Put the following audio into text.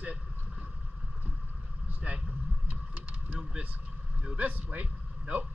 Sit. Stay. Nubis. Nubis, wait. Nope.